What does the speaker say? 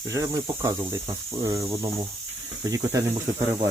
Вже ми показували, як нас в одній котельні мусили переварити.